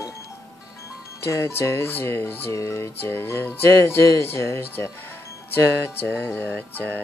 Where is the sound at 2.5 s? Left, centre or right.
Left.